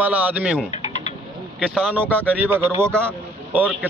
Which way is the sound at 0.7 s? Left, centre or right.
Left.